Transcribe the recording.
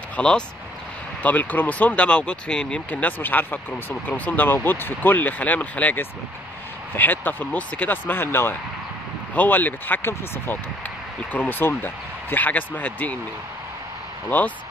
خلاص؟ طب الكروموسوم ده موجود فين؟ يمكن الناس مش عارفه الكروموسوم. الكروموسوم ده موجود في كل خلايا من خلايا جسمك، في حتة في النص كده اسمها النواة، هو اللي بيتحكم في صفاتك. الكروموسوم ده في حاجة اسمها DNA. خلاص؟